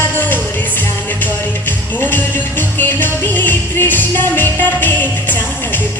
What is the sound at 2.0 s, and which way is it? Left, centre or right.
Music, left.